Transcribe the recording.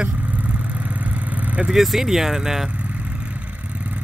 I have to get Sandy on it now.